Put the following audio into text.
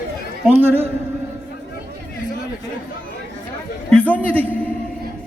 Onları 117.